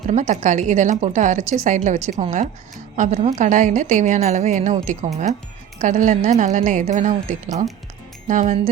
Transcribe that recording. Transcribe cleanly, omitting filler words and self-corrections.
அப்புறமா தக்காளி இதெல்லாம் போட்டு அரைச்சி சைடில் வச்சுக்கோங்க. அப்புறமா கடாயில் தேவையான அளவு எண்ணெய் ஊற்றிக்கோங்க. கடலெண்ணெய், நல்லெண்ணெய் எது வேணால் ஊற்றிக்கலாம். நான் வந்து